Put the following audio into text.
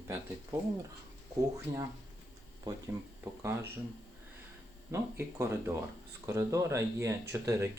П'ятий поверх, кухня, потім покажемо. Ну і коридор. З коридора є 4.